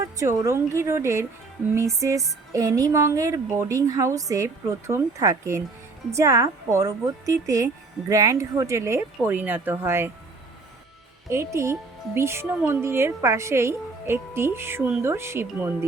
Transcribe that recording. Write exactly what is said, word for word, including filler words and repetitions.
চৌরঙ্গি রোডের Mrs এনিমংয়ের boarding হাউসে প্রথম থাকেন, যা পরবর্তীতে গ্র্যান্ড হোটেলে পরিণত হয়। এটি বিষ্ণু মন্দিরের পাশেই একটি সুন্দর শিব মন্দির।